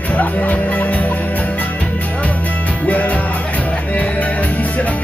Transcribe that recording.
Coming. Well, I'm coming. He said, I'm